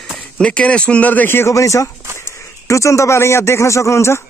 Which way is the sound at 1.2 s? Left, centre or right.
Left.